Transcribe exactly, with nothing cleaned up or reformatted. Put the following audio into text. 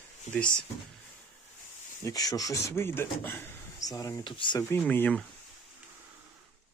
Десь, якщо щось вийде, зараз ми тут все вимиємо.